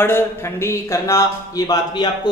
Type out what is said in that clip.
ठंडी करना, ये बात भी आपको।